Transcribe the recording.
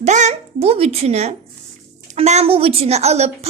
Ben bu bütünü alıp